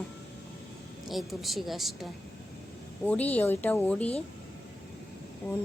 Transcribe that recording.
এই তুলসী গাছটা ওরই, ওইটা ওরই। ও।